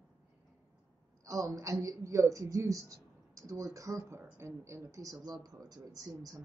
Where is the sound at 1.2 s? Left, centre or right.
Right.